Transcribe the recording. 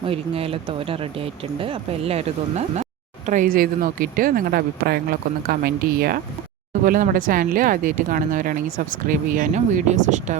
മുരിങ്ങയില തോരൻ റെഡി ആയിട്ടുണ്ട്. അപ്പോൾ എല്ലാവരും ഇതൊന്ന് ട്രൈ ചെയ്ത് നോക്കിയിട്ട് നിങ്ങളുടെ അഭിപ്രായങ്ങളൊക്കെ ഒന്ന് കമൻറ്റ് ചെയ്യുക. അതുപോലെ നമ്മുടെ ചാനൽ ആദ്യമായിട്ട് കാണുന്നവരാണെങ്കിൽ സബ്സ്ക്രൈബ് ചെയ്യാനും വീഡിയോസ് ഇഷ്ടമാവുകയാണെങ്കിൽ.